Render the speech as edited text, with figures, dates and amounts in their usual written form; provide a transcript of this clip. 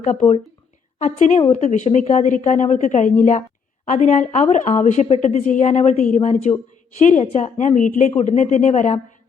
അപ്പോൾ അച്ഛനെ ഓർത്ത് വിഷമിക്കാതിരിക്കാൻ അവൾക്ക് കഴിഞ്ഞില്ല. അതിനാൽ അവർ ആവശ്യപ്പെട്ടത് ചെയ്യാൻ അവൾ തീരുമാനിച്ചു. ശരി അച്ഛാ, ഞാൻ വീട്ടിലേക്ക് ഉടനെ തന്നെ വരാം.